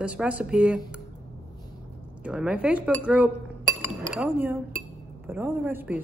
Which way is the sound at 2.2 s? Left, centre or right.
Centre.